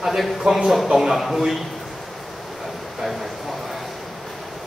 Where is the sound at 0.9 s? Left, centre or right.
Centre.